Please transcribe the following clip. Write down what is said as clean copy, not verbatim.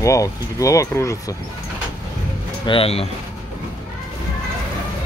Вау, тут голова кружится. Реально.